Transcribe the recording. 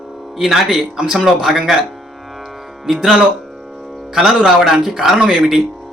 ఈనాటి అంశంలో భాగంగా నిద్రలో కలలు రావడానికి కారణం ఏమిటి?